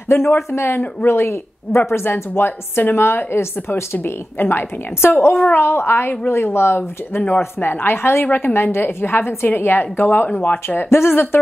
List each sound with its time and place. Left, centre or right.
0.1 s a woman's voice: left
4.4 s a woman's voice: left